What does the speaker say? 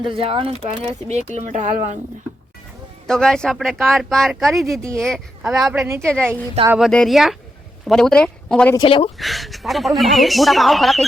અંદર જવાનું તો અંદરથી 2 કિલોમીટર હાલવાનું. તો ગાઈસ, આપણે કાર પાર કરી દીધી છે. હવે આપણે નીચે જઈએ. તો આ બધે રહ્યા, બધે ઉતરે. હું બધેથી છેલ્લે હું બૂટ આપણે આવું ખરાબ થઈ.